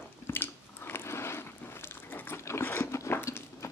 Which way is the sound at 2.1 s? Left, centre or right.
Left.